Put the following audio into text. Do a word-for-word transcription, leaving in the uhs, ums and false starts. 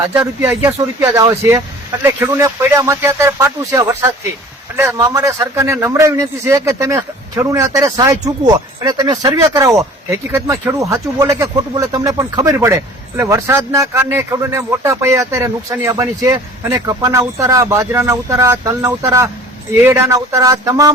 હજાર રૂપિયા, અગિયારસો રૂપિયા જ આવે છે. એટલે ખેડૂતને પૈડામાંથી અત્યારે પાટું છે આ વરસાદથી. એટલે અમારે સરકારને નમ્ર વિનંતી છે કે તમે ખેડૂતને અત્યારે સહાય ચૂકવો અને તમે સર્વે કરાવો. હકીકતમાં ખેડૂત સાચું બોલે કે ખોટું બોલે તમને પણ ખબર પડે. એટલે વરસાદના કારણે ખેડૂતને મોટા પાયે અત્યારે નુકસાની આવવાની છે અને કપાના ઉતારા, બાજરાના ઉતારા, તલના ઉતારા, એરડાના ઉતારા તમામ.